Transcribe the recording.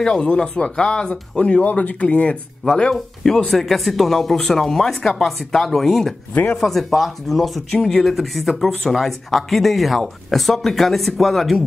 Já usou na sua casa ou em obra de clientes. Valeu? E você quer se tornar um profissional mais capacitado ainda? Venha fazer parte do nosso time de eletricistas profissionais aqui da Engeral. É só clicar nesse quadradinho.